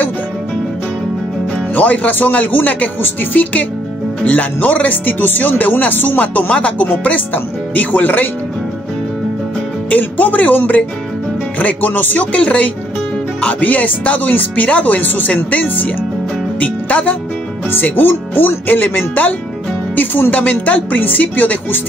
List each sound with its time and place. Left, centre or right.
1.8 s speech: left
9.8 s speech: left
17.6 s speech: left